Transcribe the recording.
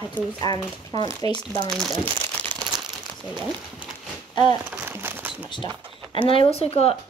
Petals and plant-based binder. So yeah. So much stuff. And then I also got